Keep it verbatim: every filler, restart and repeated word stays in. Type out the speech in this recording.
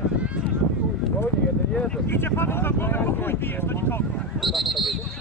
Spokojnie, jeden jeden. Idzie Paweł za głowę, pokój jest do nikogo.